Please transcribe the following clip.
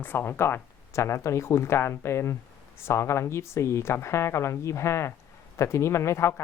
2ก่อน จากนั้นตัวนี้คูณกันเป็น2กำลัง24กับ5กำลัง25แต่ทีนี้มันไม่เท่ากัน